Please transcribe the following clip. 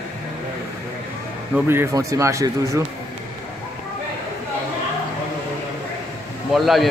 Nou oblije fè yon ti mache toujou. Mall la byen.